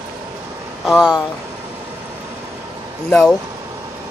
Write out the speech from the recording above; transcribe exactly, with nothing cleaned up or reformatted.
Uh, no.